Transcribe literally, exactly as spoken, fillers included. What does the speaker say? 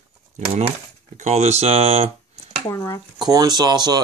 You don't know? We call this uh Corn wrap. Corn salsa.